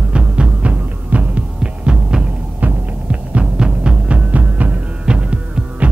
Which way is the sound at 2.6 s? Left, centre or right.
Right.